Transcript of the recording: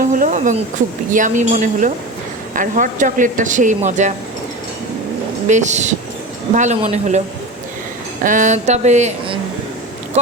হলো এবং খুব ইয়ামি মনে হলো। আর হট চকলেটটা সেই মজা, বেশ ভালো মনে হলো। তবে।